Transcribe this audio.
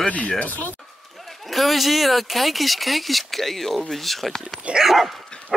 Buddy, hè? Kom eens hier dan. Kijk eens, kijk eens, kijk eens. Oh, een beetje schatje.